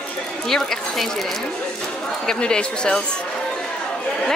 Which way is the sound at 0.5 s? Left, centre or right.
Centre.